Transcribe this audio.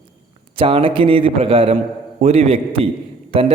ചാണക്യനീതി പ്രകാരം ഒരു വ്യക്തി തന്റെ